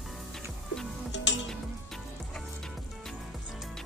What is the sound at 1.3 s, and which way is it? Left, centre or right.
Music, left.